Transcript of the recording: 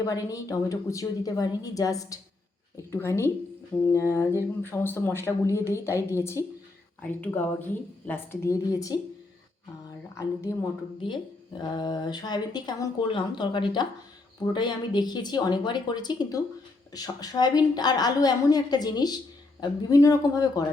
পারিনি, টমেটো কুচিও দিতে পারিনি, জাস্ট একটুখানি যেরকম সমস্ত মশলা গুলিয়ে দিই তাই দিয়েছি। আর একটু গাওয়া ঘি লাস্টে দিয়ে দিয়েছি। আর আলু দিয়ে মটর দিয়ে সয়াবিন দিয়ে কেমন করলাম তরকারিটা পুরোটাই আমি দেখিয়েছি, অনেকবারই করেছি। কিন্তু সয়াবিন আর আলু এমনই একটা জিনিস বিভিন্ন রকমভাবে করা।